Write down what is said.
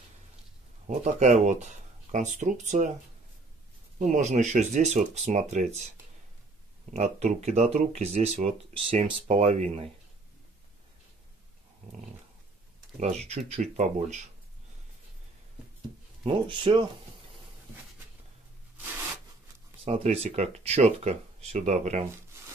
Вот такая вот конструкция. Ну, можно еще здесь вот посмотреть. От трубки до трубки здесь вот 7,5. Даже чуть-чуть побольше. Ну, все. Смотрите, как четко сюда прям.